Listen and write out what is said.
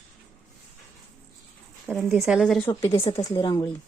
कारण दिसायला जरी सोपी दिसत असली रांगोळी.